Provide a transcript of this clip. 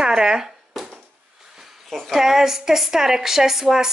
Te stare krzesła.